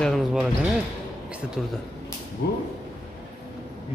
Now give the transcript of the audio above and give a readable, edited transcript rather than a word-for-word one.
Bor ekan, ikkita turda. Bu.